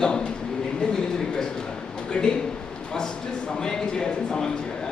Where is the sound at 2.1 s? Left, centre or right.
Left.